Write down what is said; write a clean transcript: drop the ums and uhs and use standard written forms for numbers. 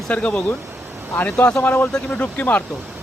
निसर्ग बघून. आणि तो असं मला बोलतो की मी डुबकी मारतो.